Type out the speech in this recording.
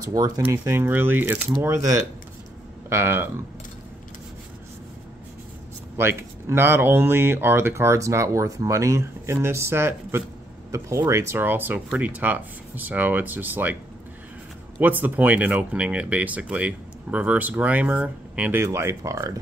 Worth anything really. It's more that like, not only are the cards not worth money in this set, but the pull rates are also pretty tough. So it's just like, what's the point in opening it, basically? Reverse Grimer and a Liepard.